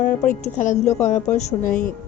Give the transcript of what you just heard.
করার পর একটু খেলাধুলো করার পর সোনাই।